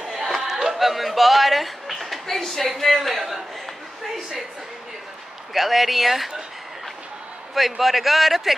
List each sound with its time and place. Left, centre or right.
0.0 s a sound: centre
0.7 s a man's voice: centre
5.5 s a man's voice: centre
7.5 s a man's voice: centre